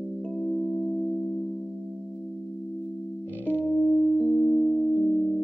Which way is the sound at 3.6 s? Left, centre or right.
Centre.